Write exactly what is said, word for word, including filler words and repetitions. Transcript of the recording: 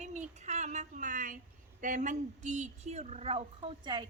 ไม่มีค่ามากมาย แต่มันดีที่เราเข้าใจ